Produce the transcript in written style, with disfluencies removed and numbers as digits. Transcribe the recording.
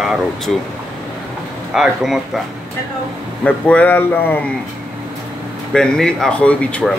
Auto too. Ay, ¿cómo está? Hello. ¿Me puede dar pernil, ajo y habichuela?